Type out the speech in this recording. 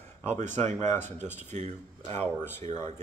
I'll be saying Mass in just a few hours here, I guess.